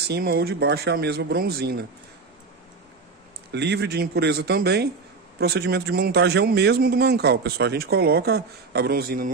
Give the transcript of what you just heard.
Cima ou de baixo é a mesma bronzina. Livre de impureza também. O procedimento de montagem é o mesmo do mancal, pessoal. A gente coloca a bronzina no